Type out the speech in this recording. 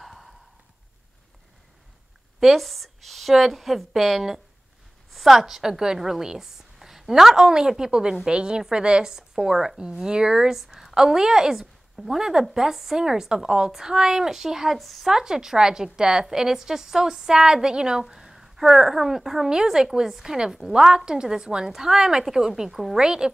This should have been such a good release. Not only had people been begging for this for years, Aaliyah is one of the best singers of all time. She had such a tragic death, and it's just so sad that, you know, her music was kind of locked into this one time. I think it would be great if